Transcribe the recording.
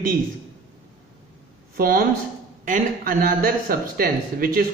Forms an another substance which is